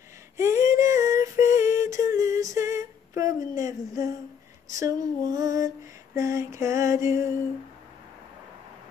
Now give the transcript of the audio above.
Ain't not afraid to lose it. Probably never loved someone like I do.